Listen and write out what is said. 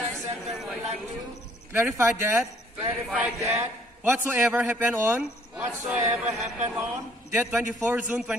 Center would like to clarify that whatsoever happened on date 24 June.